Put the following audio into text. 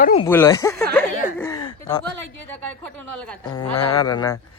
હું ભૂલ હોય? બોલાઈ ગયું તો કઈ ખોટું ન લગાડતા. ના રે ના.